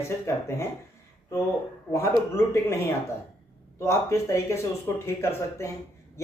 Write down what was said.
Message करते हैं तो वहाँ पे ब्लू टिक नहीं आता है, तो आप किस तरीके से उसको ठीक कर सकते हैं।